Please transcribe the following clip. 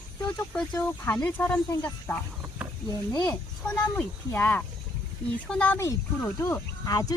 뾰족뾰족 바늘처럼 생겼어. 얘는 소나무 잎이야. 이 소나무 잎으로도 아주